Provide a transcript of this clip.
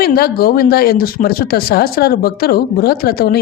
ಗೋವಿಂದ ಗೋವಿಂದ ಎಂದು ಸ್ಮರಿಸುತ್ತಾ ಸಹಸ್ರಾರು ಭಕ್ತರು ಬೃಹತ್ ರಥವನ್ನು.